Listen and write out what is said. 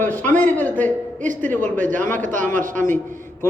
স্বামীর বিরুদ্ধে স্ত্রী বলবে যে আমাকে তো আমার স্বামী।